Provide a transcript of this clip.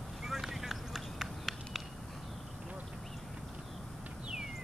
Good run, Good.